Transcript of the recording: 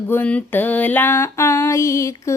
गुंतला ऐक.